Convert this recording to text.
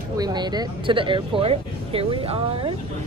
We made it to the airport. Here we are.